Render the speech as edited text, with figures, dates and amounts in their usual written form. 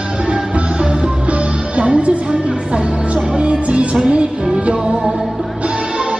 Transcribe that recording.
有朝產地實在自取其辱。